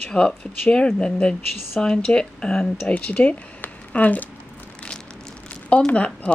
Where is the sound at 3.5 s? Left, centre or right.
Left.